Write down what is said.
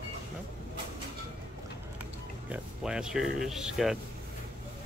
Nope. Got blasters, got